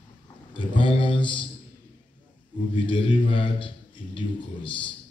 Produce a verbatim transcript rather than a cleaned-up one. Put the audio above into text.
The balance will be delivered in due course.